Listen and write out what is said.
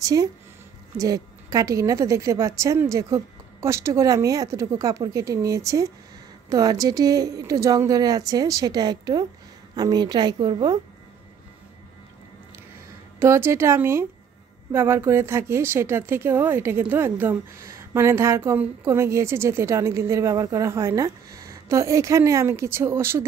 যে কাটি কিনা। তো দেখতে পাচ্ছেন যে খুব কষ্ট করে আমি এতটুকু কাপড় কেটে নিয়েছি। তো আর যেটি একটু জং ধরে আছে সেটা একটু আমি ট্রাই করব। তো যেটা আমি ব্যবহার করে থাকি সেটা থেকেও এটা কিন্তু একদম মানে ধার কমে গিয়েছে, যেহেতু এটা অনেক দিন ধরে ব্যবহার করা হয় না। তো এখানে আমি কিছু ওষুধ।